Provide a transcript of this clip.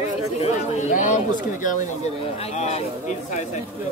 No, I'm just going to go in and get out.